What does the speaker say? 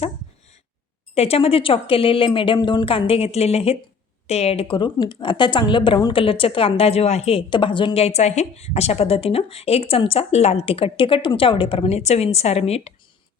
त्याच्यामध्ये चॉप केलेले मीडियम 2 कांदे घेतलेले आहेत, ते ॲड करून आता चांगलं ब्राऊन कलरचा कांदा जो आहे तो भाजून घ्यायचा आहे. अशा पद्धतीनं 1 चमचा लाल तिखट, तिखट तुमच्या आवडीप्रमाणे, चवीनुसार मीठ.